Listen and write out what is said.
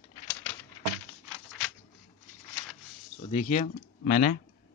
तो देखिए मैंने।